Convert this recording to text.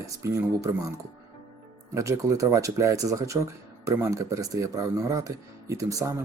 Спінінгову приманку. Адже коли трава чіпляється за гачок, приманка перестає правильно грати і тим самим.